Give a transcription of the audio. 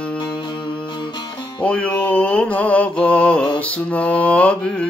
Oyun havasına.